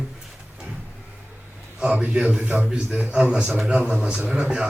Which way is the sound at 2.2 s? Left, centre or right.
Right.